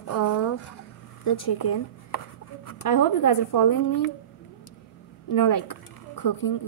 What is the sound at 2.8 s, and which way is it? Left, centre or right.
Speech, left.